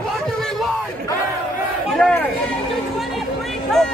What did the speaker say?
What do we want? Yeah.